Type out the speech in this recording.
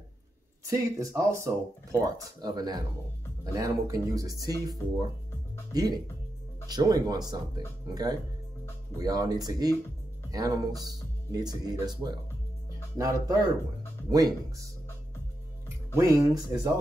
Teeth is also part of an animal. An animal can use its teeth for eating, chewing on something, okay? We all need to eat. Animals need to eat as well. Now the third one, wings. Wings is